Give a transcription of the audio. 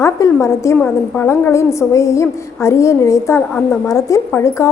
Apple மரத்தையும் அதன் பழங்களின் சுவையையும் அறிய நினைத்தால் அந்த மரத்தில் பழுக்காத.